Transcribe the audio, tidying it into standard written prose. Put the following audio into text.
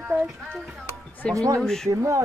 C'est minouche.